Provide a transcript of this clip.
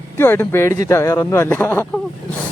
സത്യമായിട്ടും പേടിച്ചിട്ടാ, വേറൊന്നുമല്ല.